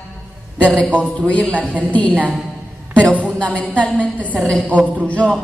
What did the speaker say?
De reconstruir la Argentina, pero fundamentalmente se reconstruyó.